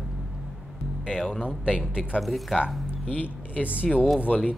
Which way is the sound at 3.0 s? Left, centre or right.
Left.